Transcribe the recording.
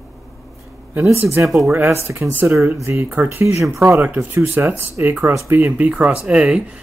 In this example, we're asked to consider the Cartesian product of two sets, A cross B and B cross A.